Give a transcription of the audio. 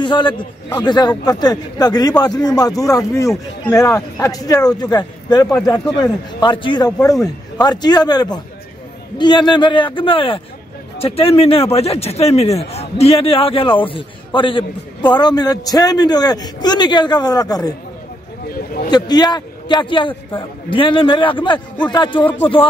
वाले आगे से करते हैं। मैं गरीब आदमी, मजदूर आदमी हूँ, मेरा एक्सीडेंट हो चुका है, मेरे पास डॉक्यूमेंट है, हर चीज़ है, पड़े हुए हैं, हर चीज़ है मेरे पास। डीएनए मेरे हक में आया है, छठे महीने बजट, छठे महीने डीएनए आ गया लाहौर से, और ये 12 महीने 6 महीने हो गए, क्यों नहीं केस का फैसला कर रहे? कि किया क्या किया? डीएनए मेरे हक में, उल्टा चोर को तो।